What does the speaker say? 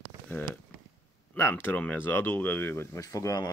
Nem tudom, mi ez az adóvevő, vagy fogalmam.